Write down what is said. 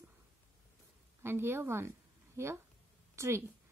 And here 1, here 3.